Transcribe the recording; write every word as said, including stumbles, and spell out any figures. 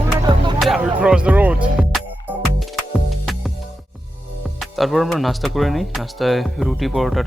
Yeah, we crossed the road. তারপর আমরা নাস্তা করে নিই। নাস্তায় রুটি, পরোটা।